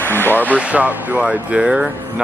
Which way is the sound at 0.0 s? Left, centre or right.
Left.